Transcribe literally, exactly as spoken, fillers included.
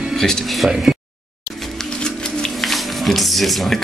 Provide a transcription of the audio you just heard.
Richtig. Fein. Das ist jetzt noch nicht.